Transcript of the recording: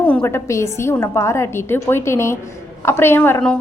உங்ககிட்ட பேசி உன்னை பாராட்டிட்டு போயிட்டேனே, அப்புறம் ஏன் வரணும்?